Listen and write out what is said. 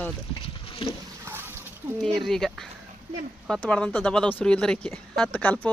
ಹೌದು, ನೀರೀಗ ಹೊತ್ತು ಬಾರ್ದಂತ ದಬ ದಬ ಸುರಿ ಇಲ್ದ್ರಿ ಈಕಿ ಹತ್ತು ಕಲ್ಪ.